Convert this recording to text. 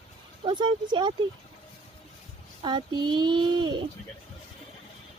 Kausapin si ate. Ate.